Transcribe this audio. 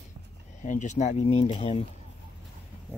And just not be mean to him.